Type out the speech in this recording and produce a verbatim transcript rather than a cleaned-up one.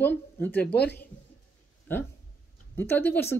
Întrebări? Da? Într-adevăr, sunt.